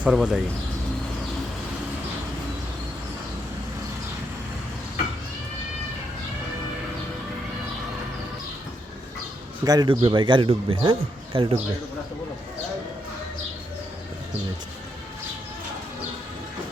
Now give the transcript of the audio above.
সর্বদাই। গাড়ি ঢুকবে ভাই, গাড়ি ঢুকবে, হ্যাঁ গাড়ি ঢুকবে।